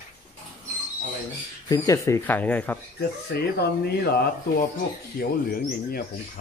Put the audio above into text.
อะไรนะ ฟินเจ็ดสีขายยังไงครับ เจ็ดสีตอนนี้เหรอตัวพวกเขียวเหลืองอย่างเงี้ยผม